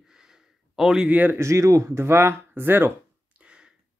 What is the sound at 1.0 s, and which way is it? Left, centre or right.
Speech, right.